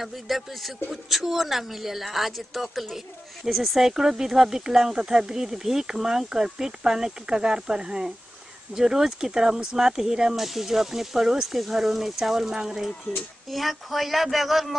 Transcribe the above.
वृद्धा पेंशन कुछो ना मिलेला आज तक ले। जैसे सैकड़ों विधवा, विकलांग तथा वृद्ध भीख मांगकर पेट पालने के कगार पर हैं। जो रोज की तरह मुस्मात हीरामती जो अपने पड़ोस के घरों में चावल मांग रही थी। यहाँ खइला बगैर।